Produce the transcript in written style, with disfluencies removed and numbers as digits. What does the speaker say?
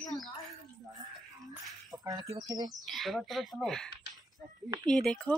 चलो चलो चलो। ये देखो।